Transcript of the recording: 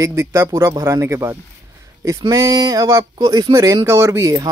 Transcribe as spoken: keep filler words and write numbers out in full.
एक दिखता है पूरा भराने के बाद। इसमें अब आपको इसमें रेन कवर भी है। हाँ।